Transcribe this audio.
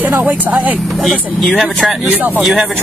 No, wait. Hey, listen. You have a.